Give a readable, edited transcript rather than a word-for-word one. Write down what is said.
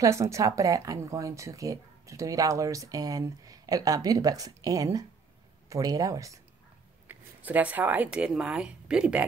Plus, on top of that, I'm going to get $3 in beauty bucks in 48 hours. So that's how I did my beauty bag.